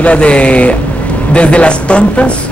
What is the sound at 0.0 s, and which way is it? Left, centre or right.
A man's voice, left.